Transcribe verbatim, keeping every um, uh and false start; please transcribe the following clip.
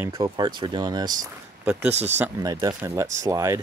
Coparts for doing this, but this is something they definitely let slide.